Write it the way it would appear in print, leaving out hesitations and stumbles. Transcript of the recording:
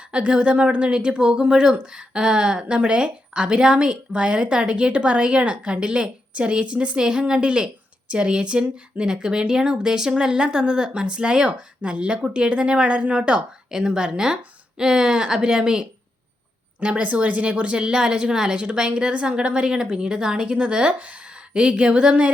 ഗൗതം അവിടെ നിന്ന് എണീറ്റ് പോകുമ്പോഴും നമ്മുടെ അഭിരാമി വയറി തടകിയിട്ട് പറയുകയാണ്, കണ്ടില്ലേ ചെറിയച്ഛന്റെ സ്നേഹം കണ്ടില്ലേ, ചെറിയച്ഛൻ നിനക്ക് വേണ്ടിയാണ് ഉപദേശങ്ങളെല്ലാം തന്നത്, മനസ്സിലായോ? നല്ല കുട്ടിയായിട്ട് തന്നെ വളരണോട്ടോ എന്നും പറഞ്ഞ് അഭിരാമി നമ്മുടെ സൂരജിനെ കുറിച്ച് എല്ലാം ആലോചിക്കണം. ആലോചിച്ചിട്ട് ഭയങ്കര സങ്കടം വരികയാണ്. പിന്നീട് കാണിക്കുന്നത് ഈ ഗൗതം നേരെ.